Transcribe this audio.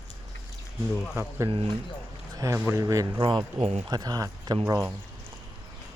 ดูครับเป็นแค่บริเวณรอบองค์พระธาตุจำลอง